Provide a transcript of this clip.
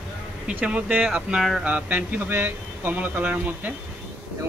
পিচের মধ্যে আপনার প্যান্টটি হবে কমলা কালারের মধ্যে এবং